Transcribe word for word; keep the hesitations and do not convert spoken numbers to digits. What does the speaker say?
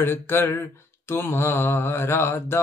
बढ़कर तुम्हारा।